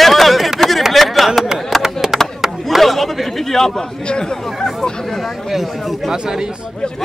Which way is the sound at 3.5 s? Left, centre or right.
Centre.